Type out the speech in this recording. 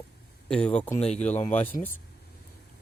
Vakumla ilgili olan valfimiz.